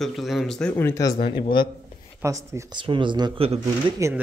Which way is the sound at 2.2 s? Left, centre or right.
Right.